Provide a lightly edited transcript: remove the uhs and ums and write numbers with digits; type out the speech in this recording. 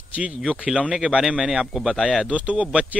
चीज जो खिलौने के बारे में मैंने आपको बताया है दोस्तों, वो बच्चे।